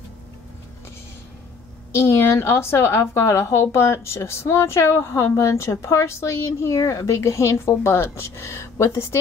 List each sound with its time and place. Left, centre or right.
1.9 s a woman's voice: left